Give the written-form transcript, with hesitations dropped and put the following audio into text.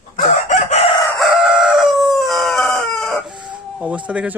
অবস্থা দেখেছো।